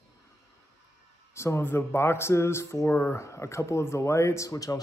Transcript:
Some of the boxes for a couple of the lights, which I'll